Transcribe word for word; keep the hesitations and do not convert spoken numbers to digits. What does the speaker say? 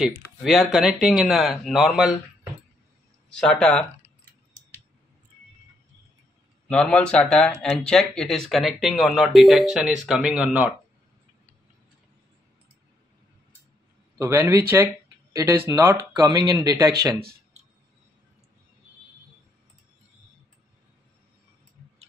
We are connecting in a normal SATA, normal SATA, and check it is connecting or not, detection is coming or not. So when we check, it is not coming in detections.